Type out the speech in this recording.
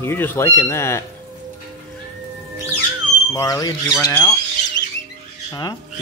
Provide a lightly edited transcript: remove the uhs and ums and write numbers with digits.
You're just liking that. Marley, did you run out? Huh?